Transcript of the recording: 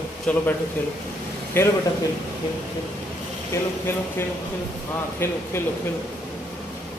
चलो बैठो, खेलो खेलो बेटा, खेलो खेलो खेलो खेलो खेलो खेलो खेलो, हाँ खेलो खेलो खेलो।